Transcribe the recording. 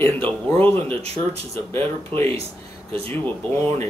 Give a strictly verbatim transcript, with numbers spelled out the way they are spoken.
In the world and the church is a better place because you were born.